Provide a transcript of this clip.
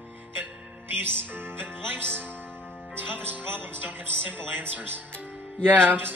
That life's toughest problems don't have simple answers. Yeah.